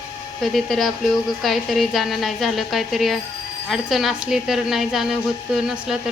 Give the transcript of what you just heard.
कधीतरी आपले उगं काहीतरी जाणं नाही झालं, काहीतरी अडचण असली तर नाही जाणं होत नसलं तर.